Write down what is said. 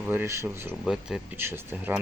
Вирішив зробити під шестигранник.